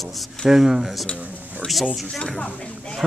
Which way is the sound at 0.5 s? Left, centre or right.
Centre.